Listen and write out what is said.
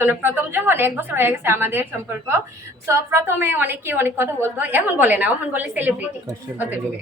প্রথম যখন 1 বছর হয়ে গেছে আমাদের সম্পর্ক, সো প্রথমে অনেকে অনেক কথা বলতো, এখন বলে না, এখন বলে সেলিব্রিটি।